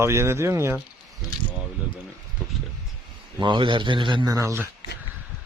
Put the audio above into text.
Maviye ne diyorsun ya? Maviler beni çok şey yaptı. Maviler beni benden aldı.